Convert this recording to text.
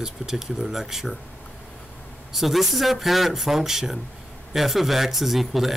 This particular lecture. So this is our parent function. F of x is equal to